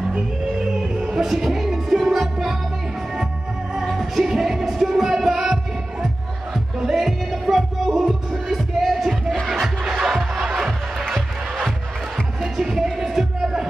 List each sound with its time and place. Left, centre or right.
0.1 s music: right
1.1 s music: centre
3.9 s music: centre
6.8 s music: centre
9.8 s music: centre
11.0 s music: centre
12.9 s music: centre